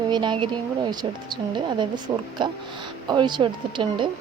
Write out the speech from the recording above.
വിനാഗിരിയും കൂടെ ഒഴിച്ചു കൊടുത്തിട്ടുണ്ട്. അതായത് സുർക്ക ഒഴിച്ചു കൊടുത്തിട്ടുണ്ട്.